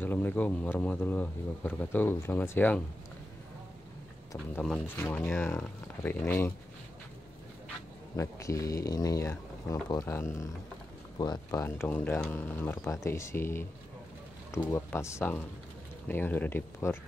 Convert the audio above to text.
Assalamualaikum warahmatullahi wabarakatuh. Selamat siang teman-teman semuanya. Hari ini lagi ini ya, pengeboran buat bahan dongdang merpati isi dua pasang. Ini yang sudah dibor.